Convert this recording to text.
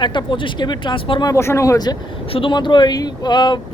একটা 25 কেবি ট্রান্সফরমার বসানো হয়েছে। শুধুমাত্র এই।